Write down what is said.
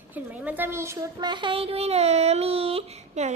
เห็นไหมมันจะมีชุดมาให้ด้วยนะ มีเนี่ย